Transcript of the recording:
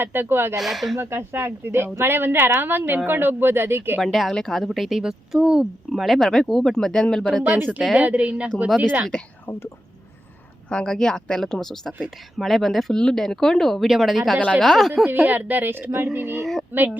ಹತ್ತಕ್ಕೂ ಆಗಲ್ಲ, ತುಂಬಾ ಕಷ್ಟ ಆಗ್ತಿದೆ. ಮಳೆ ಬಂದ್ರೆ ಆರಾಮಾಗಿ ನೆನ್ಕೊಂಡು ಹೋಗ್ಬೋದು ಅದಕ್ಕೆ. ಬಂಡೆ ಆಗ್ಲೇ ಕಾದು ಬಿಟ್ಟೈತೆ. ಇವತ್ತು ಮಳೆ ಬರಬೇಕು, ಬಟ್ ಮಧ್ಯಾಹ್ನ ಮೇಲೆ ಬರುತ್ತೆ ಅನ್ಸುತ್ತೆ. ತುಂಬಾ ಬಿಸ್ಲಿದೆ ಆದ್ರೆ ಇನ್ನ ಗೊತ್ತಿಲ್ಲ. ತುಂಬಾ ಬಿಸಿಲಿದೆ, ಹೌದು. ಹಾಗಾಗಿ ಆಗ್ತಾ ಇಲ್ಲ, ತುಂಬಾ ಸುಸ್ತಾಗ್ತೈತೆ. ಮಳೆ ಬಂದ್ರೆ ಫುಲ್ ನೆನ್ಕೊಂಡು ವಿಡಿಯೋ ಮಾಡೋದಕ್ಕಾಗಲ್ಲ ಆಗ. ಅರ್ಧ steps ಹತ್ತುತ್ತೀವಿ, ಅರ್ಧ ರೆಸ್ಟ್ ಮಾಡ್ತೀವಿ. ಮೆಟ್ಲು.